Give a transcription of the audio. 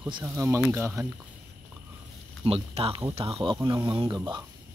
Ko sa manggahan ko. Magtakaw-takaw ako ng mangga ba?